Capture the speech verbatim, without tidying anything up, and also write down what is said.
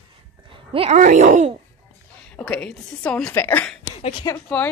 Where are you? Okay, this is so unfair. I can't find.